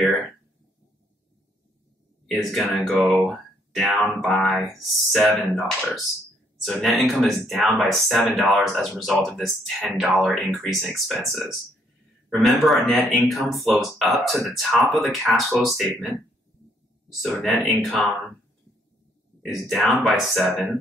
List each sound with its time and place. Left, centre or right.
2.2 s speech: centre
17.2 s speech: centre
19.4 s speech: centre